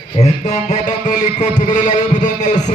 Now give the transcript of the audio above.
എന്നും വടംവലി കോട്ടുകളിൽ അത്ഭുതങ്ങൾ.